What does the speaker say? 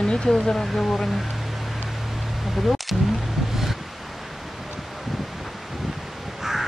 Заметила за разговорами. А потом.